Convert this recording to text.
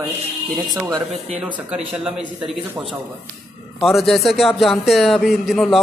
है 300 घर पे तेल और शक्कर इंशाअल्लाह मैं इसी तरीके से पहुँचाऊँगा। और जैसे कि आप जानते हैं अभी इन दिनों।